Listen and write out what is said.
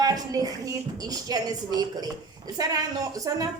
Важних літ іще не звикли. Зарано, занадто.